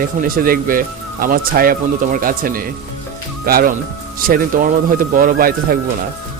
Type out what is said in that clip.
এখন এসে দেখবে আমার ছায়া পর্যন্ত তোমার কাছে নেই। কারণ সেদিন তোমার মধ্যে হয়তো বড় বাড়িতে থাকবো না।